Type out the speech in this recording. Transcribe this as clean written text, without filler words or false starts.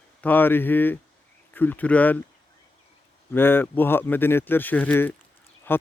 Tarihi, kültürel ve bu medeniyetler şehri.